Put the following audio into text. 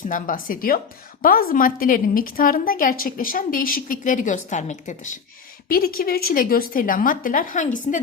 Bahsediyor. Bazı maddelerin miktarında gerçekleşen değişiklikleri göstermektedir. 1, 2 ve 3 ile gösterilen maddeler hangisinde